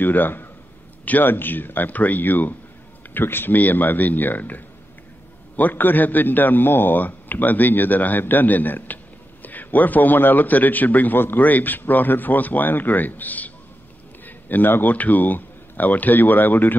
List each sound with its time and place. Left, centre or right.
0.0 s a man's voice: left